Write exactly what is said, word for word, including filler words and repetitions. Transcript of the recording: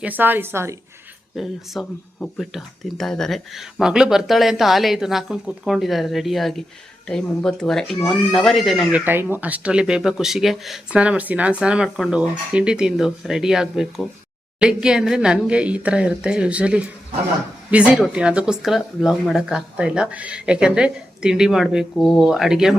ಸಾರಿ ಸಾರಿ. So ಉಪ್ಪಿಟ್ಟು ತಿಂತಾ ಇದ್ದಾರೆ. ಮಗಳು ಬರ್ತಾಳೆ ಅಂತ ಆಲೆ ಇದು ಹಾಕೊಂಡು ಕೂತ್ಕೊಂಡಿದ್ದಾರೆ ರೆಡಿಯಾಗಿ. ಟೈಮ್ ಒಂಬತ್ತುವರೆ, ಇನ್ನು ಒನ್ ಅವರ್ ಇದೆ ನನಗೆ ಟೈಮು. ಅಷ್ಟರಲ್ಲಿ ಬೇಗ ಖುಷಿಗೆ ಸ್ನಾನ ಮಾಡಿಸಿ, ನಾನು ಸ್ನಾನ ಮಾಡಿಕೊಂಡು ತಿಂಡಿ ತಿಂದು ರೆಡಿ ಆಗಬೇಕು. ಬೆಳಿಗ್ಗೆ ಅಂದರೆ ನನಗೆ ಈ ಥರ ಇರುತ್ತೆ usually, busy routine. ಅದಕ್ಕೋಸ್ಕರ ವ್ಲಾಗ್ ಮಾಡೋಕ್ಕಾಗ್ತಾ ಇಲ್ಲ. ಯಾಕೆಂದರೆ ತಿಂಡಿ ಮಾಡಬೇಕು, ಅಡುಗೆ.